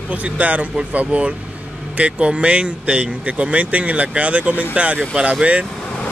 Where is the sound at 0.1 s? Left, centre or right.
Right.